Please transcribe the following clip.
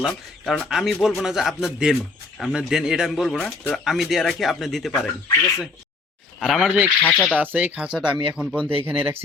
কারণ আমি বলবো না যে আপনার দেন, আপনার দেন, এটা আমি বলবো না। তো আমি দিয়ে রাখি, আপনি দিতে পারেন, ঠিক আছে। আর আমার যে খাঁচাটা আছে, এই খাঁচাটা আমি এখন পর্যন্ত এখানে রাখছি।